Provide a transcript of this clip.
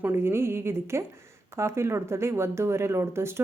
ಮಾಡ್ಕೊಂಡಿದ್ದೀನಿ. ಈಗ ಇದಕ್ಕೆ ಕಾಫಿ ಲೋಟದಲ್ಲಿ 1.5 ಲೋಟದಷ್ಟು.